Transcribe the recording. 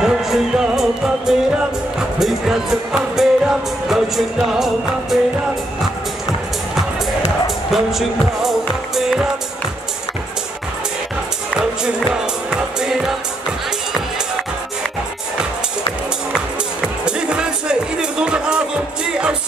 Don't you know, pump it up. We got to pump it up. Don't you know, pump it up. Don't you know, pump it up. Don't you know, pump it up. Lieve mensen, iedere donderdagavond TLC.